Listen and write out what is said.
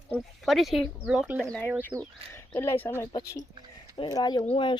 હું ફરીથી બ્લોગ લઈને આવ્યો છું કેટલાય સમય પછી. મિત્રો, આજે હું આવ્યો.